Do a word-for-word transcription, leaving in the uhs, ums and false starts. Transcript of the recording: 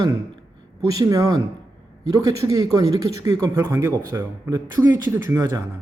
보시면 이렇게 축이 있건 이렇게 축이 있건 별 관계가 없어요. 근데 축의 위치도 중요하지 않아.